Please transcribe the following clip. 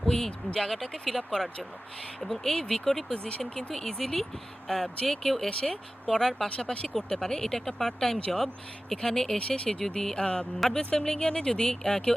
ওই জায়গাটাকে fill up করার জন্য। এবং এই ভিকারি পজিশন কিন্তু ইজিলি যে কেউ এসে পড়ার পাশাপাশি করতে পারে। এটা একটা part time job. এখানে এসে সে যদি আরবেটসফেমলিঙ্গেনে যদি কেউ